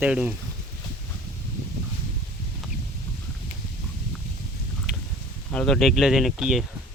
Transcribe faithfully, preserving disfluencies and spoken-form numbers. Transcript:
તેડું. હાલ તો ઢેગલે જઈને કીએ.